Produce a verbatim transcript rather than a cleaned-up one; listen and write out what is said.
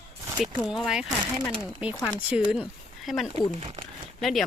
ปิดถุงเอาไว้ค่ะ ให้มันมีความชื้น ให้มันอุ่น แล้วเดี๋ยว